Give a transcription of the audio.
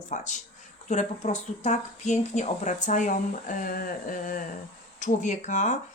Ufać, które po prostu tak pięknie obracają człowieka.